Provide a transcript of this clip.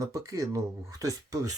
Навпаки, ну, хтось.